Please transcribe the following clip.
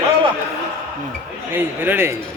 Ready.